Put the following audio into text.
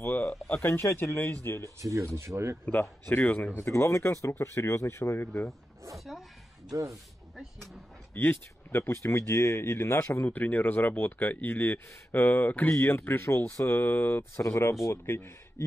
В окончательное изделие. Серьезный человек. Да, серьезный. Это главный конструктор, серьезный человек, да. Все? Да. Спасибо. Есть, допустим, идея или наша внутренняя разработка, или клиент пришел с разработкой.